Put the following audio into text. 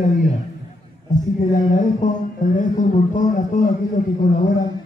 A día. Así que le agradezco un montón a todos aquellos que colaboran.